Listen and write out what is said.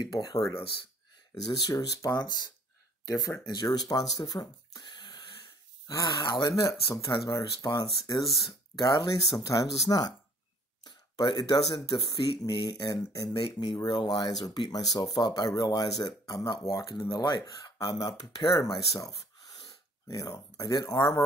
People hurt us. Is this your response different? Is your response different? I'll admit, sometimes my response is godly, sometimes it's not. But it doesn't defeat me and make me realize or beat myself up. I realize that I'm not walking in the light. I'm not preparing myself. You know, I didn't armor